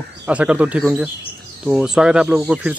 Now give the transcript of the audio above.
आशा करता हूँ ठीक होंगे। तो स्वागत है आप लोगों को फिर से।